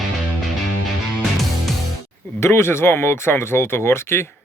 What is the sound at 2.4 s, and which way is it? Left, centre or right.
Speech, left.